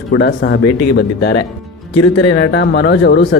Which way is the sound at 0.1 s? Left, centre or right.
Left.